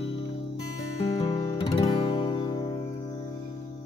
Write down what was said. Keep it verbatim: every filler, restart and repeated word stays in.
(no speech)